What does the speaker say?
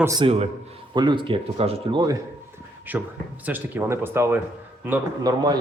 Просили по-людськи, як то кажуть у Львові, щоб все ж таки вони поставили нормальні.